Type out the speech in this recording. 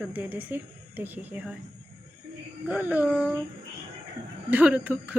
দিয়ে দিছি, দেখি কি হয়। গোলো ধরে।